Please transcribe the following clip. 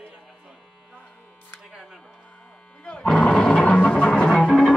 I think I remember.